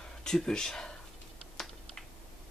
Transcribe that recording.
Typisch.